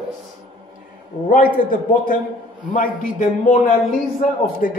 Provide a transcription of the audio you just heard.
Right at the bottom might be the Mona Lisa of the